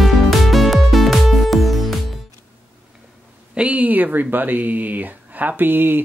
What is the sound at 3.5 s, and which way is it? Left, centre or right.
Speech, right.